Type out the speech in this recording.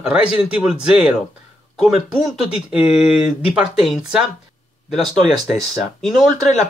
Resident Evil 0 come punto di partenza della storia stessa. Inoltre la